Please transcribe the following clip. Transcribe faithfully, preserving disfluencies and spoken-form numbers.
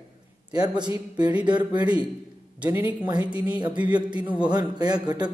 ત્યાર પછી પેઢી દર પેઢી જનીનિક માહિતીની અભિવ્યક્તિનું વહન કયા ઘટક?